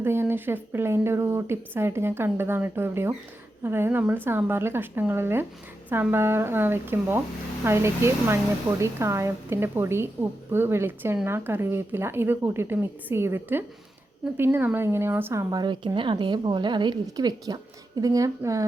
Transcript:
ഇത് ഞാൻ ഷെഫ് പിള്ളേന്റെ ഒരു ടിപ്സായിട്ട് ഞാൻ കണ്ടതാണ് കേട്ടോ എവിടെയോ. അതായത് നമ്മൾ സാമ്പാറിലെ കഷ്ണങ്ങളിൽ സാമ്പാർ വെക്കുമ്പോൾ അതിലേക്ക് മഞ്ഞൾപ്പൊടി, കായത്തിന്റെ പൊടി, ഉപ്പ്, വെളിച്ചെണ്ണ, കറിവേപ്പില ഇത് കൂട്ടിയിട്ട് മിക്സ് ചെയ്തിട്ട് പിന്നെ നമ്മൾ എങ്ങനെയാണോ സാമ്പാർ വെക്കുന്നത് അതേപോലെ അതേ രീതിക്ക് വെക്കുക. ഇതിങ്ങനെ.